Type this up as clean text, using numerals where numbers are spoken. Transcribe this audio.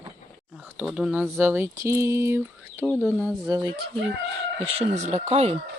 А хто до нас залетів? Хто до нас залетів? Якщо не злякаю,